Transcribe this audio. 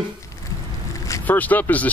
First up is the